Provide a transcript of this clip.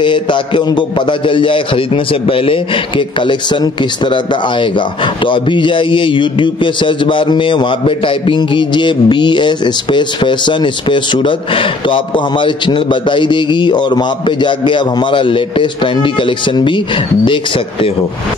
हैं ताकि उनको पता चल जाए खरीदने से पहले कि कलेक्शन किस तरह का आएगा। तो अभी जाइए यूट्यूब के सर्च बार में, वहाँ पे टाइपिंग कीजिए BS space fashion space Surat, तो आपको हमारे चैनल बताई देगी और वहाँ पे जाके आप हमारा latest trendy collection भी देख सकते हो।